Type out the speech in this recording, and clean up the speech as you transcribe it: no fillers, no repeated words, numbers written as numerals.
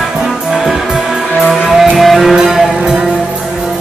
(no speech)